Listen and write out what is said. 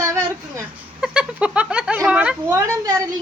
இருக்குங்க. போனம் வேற.